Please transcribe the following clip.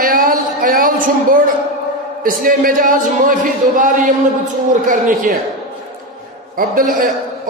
عیال، عیال چھُم بوٚڑ، اس لیے مےٚ دِ آز معٲفی، دوبارٕ یِمہٕ نہٕ بہٕ ژوٗر کرنہِ کینٛہہ۔